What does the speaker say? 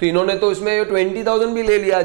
तो इन्होंने तो इसमें 20,000 भी ले लिया।